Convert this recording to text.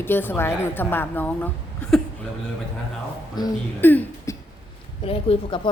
เจอสวายหนูทำบาปน้องเนาะ เลยไปทางนั้นเอาคนละที่เลย ก็เลยให้คุยกับพ่อ